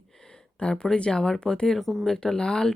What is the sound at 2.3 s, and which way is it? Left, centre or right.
Speech, left.